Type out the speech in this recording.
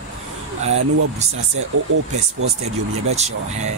Na wabusa sɛ wopɛ sports stadium, yɛbɛkyerɛ wo hɛ.